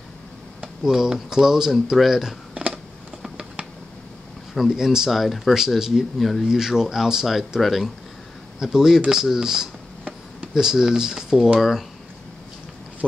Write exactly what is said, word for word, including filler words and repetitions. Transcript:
Will close and thread from the inside versus you, you know the usual outside threading. I believe this is this is for, for